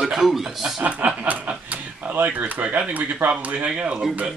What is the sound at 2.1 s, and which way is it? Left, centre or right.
Speech, right.